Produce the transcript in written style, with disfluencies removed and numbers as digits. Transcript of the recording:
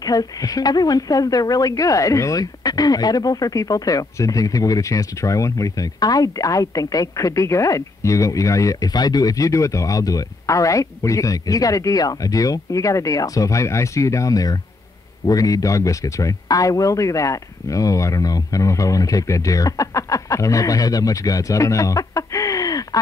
Because everyone says they're really good. Really? Edible for people, too. So you think we'll get a chance to try one? What do you think? I think they could be good. If you do it, though, I'll do it. All right. What do you think? You got a deal. A deal? You got a deal. So if I see you down there, we're going to eat dog biscuits, right? I will do that. Oh, I don't know. I don't know if I want to take that dare. I don't know if I have that much guts. I don't know.